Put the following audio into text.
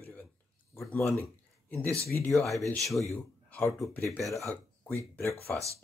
Everyone, good morning. In this video I will show you how to prepare a quick breakfast.